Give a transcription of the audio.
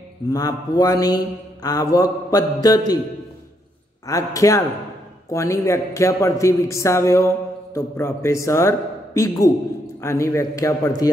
માપવાની આવક પદ્ધતિ. આ ખ્યાલ કોની વ્યાખ્યા પરથી વિકસાવ્યો? તો પ્રોફેસર પીગુ. આની વ્યાખ્યા પરથી.